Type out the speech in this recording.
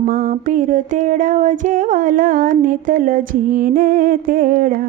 પીર તેડાવજે વાલા નેતલજીને તેડા.